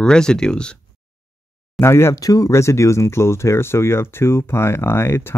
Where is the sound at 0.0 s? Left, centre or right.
Centre.